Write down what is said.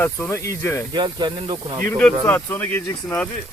Saat sonra iyicene. Gel kendin dokun abi. 24 saat sonra geleceksin abi.